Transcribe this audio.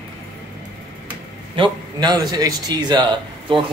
Nope, none of the HT's door.